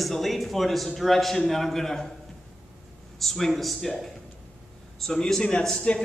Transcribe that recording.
The lead foot is the direction that I'm going to swing the stick. So I'm using that stick.